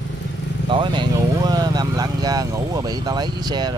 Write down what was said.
Tối mày ngủ nằm lăn ra ngủ rồi bị tao lấy chiếc xe rồi.